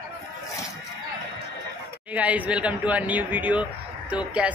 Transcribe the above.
Hey guys, welcome to our new video. तो कैसे